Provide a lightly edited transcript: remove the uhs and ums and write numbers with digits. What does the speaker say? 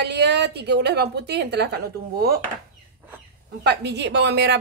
Halia, 3 ulas bawang putih yang telah Kak Noh tumbuk. 4 biji bawang merah.